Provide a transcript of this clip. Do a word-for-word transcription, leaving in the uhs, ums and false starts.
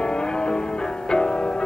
(no speech)